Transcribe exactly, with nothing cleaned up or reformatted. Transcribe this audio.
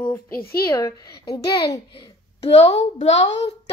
Is here, and then blow, blow.